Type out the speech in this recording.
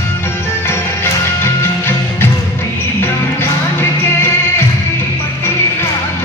कोटि ब्रह्मांड के अधिपति।